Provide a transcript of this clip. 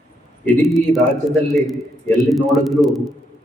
ಇಡೀ ರಾಜ್ಯದಲ್ಲಿ ಎಲ್ಲಿ ನೋಡಿದ್ರೂ.